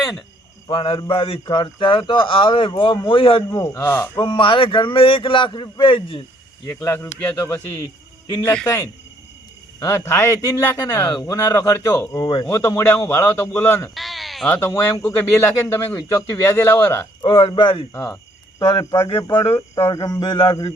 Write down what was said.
ને. પણ અરબારી, ખર્ચા તો આવે વો મોય હદમું. પણ મારે ઘરમાં 1 લાખ રૂપિયા જ. 1 લાખ રૂપિયા તો પછી 3 લાખ થાય ને. હા, થાય 3 લાખ ને હોનારો ખર્ચો. ઓવે. હું તો મોડ્યા હું ભાડો તો બોલો ને. હા, તો હું એમ કહું કે 2 લાખ ને તમે ચોકથી વ્યાજે લાવો રા. ઓ અરબારી. હા. તારે પગે પડું, તારે કેમ 2 લાખ.